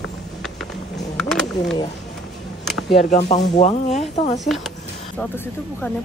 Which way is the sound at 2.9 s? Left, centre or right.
Left.